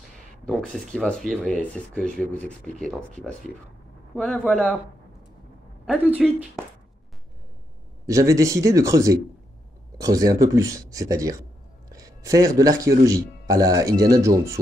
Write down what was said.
Donc c'est ce qui va suivre et c'est ce que je vais vous expliquer dans ce qui va suivre. Voilà, voilà. À tout de suite. J'avais décidé de creuser. Creuser un peu plus, c'est-à-dire faire de l'archéologie à la Indiana Jones.